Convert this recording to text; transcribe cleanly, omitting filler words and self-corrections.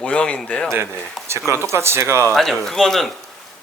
모형인데요. 네네. 제 거랑 똑같이 제가 아니요, 그거는.